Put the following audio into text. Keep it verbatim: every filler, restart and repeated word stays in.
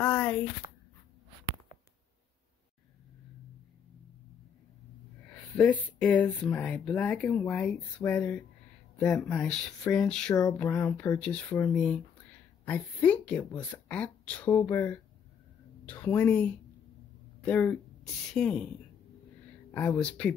Bye. This is my black and white sweater that my friend Cheryl Brown purchased for me. I think it was October twenty thirteen. I was preparing.